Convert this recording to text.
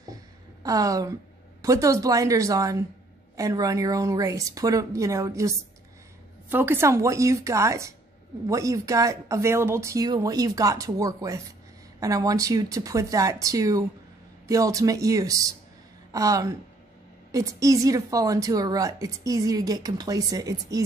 Put those blinders on and run your own race. Just focus on what you've got available to you and what you've got to work with. And I want you to put that to the ultimate use. It's easy to fall into a rut. It's easy to get complacent. It's easy.